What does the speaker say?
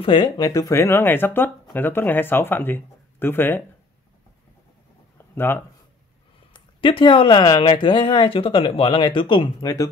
Phế, ngày tứ phế nó là ngày Giáp Tuất, ngày Giáp Tuất ngày 26 phạm gì? Tứ phế. Đó. Tiếp theo là ngày thứ 22 chúng ta cần loại bỏ là ngày tứ cùng, ngày tứ.